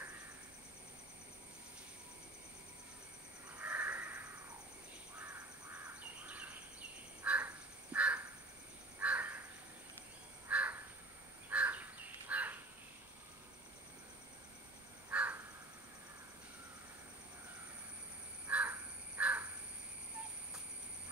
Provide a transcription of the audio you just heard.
(no speech)